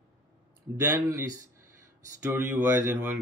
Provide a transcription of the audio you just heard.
Then is story wise and when.